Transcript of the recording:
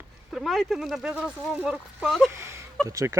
Тримайте мене, бо я зараз в обморок впаду. Та чекай.